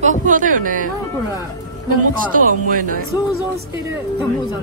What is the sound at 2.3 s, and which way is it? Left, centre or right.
Speech, right.